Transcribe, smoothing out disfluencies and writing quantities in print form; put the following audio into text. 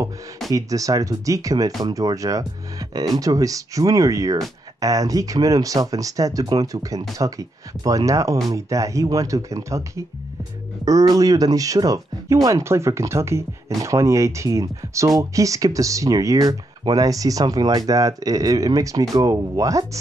He decided to decommit from Georgia into his junior year, and he committed himself instead to going to Kentucky. But not only that, he went to Kentucky earlier than he should have. He went and played for Kentucky in 2018, so he skipped his senior year. When I see something like that, it makes me go, what?